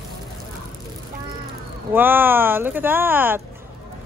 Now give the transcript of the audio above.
Wow, look at that.